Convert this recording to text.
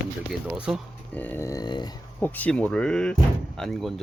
건조기에 넣어서 혹시 모를 안 건조.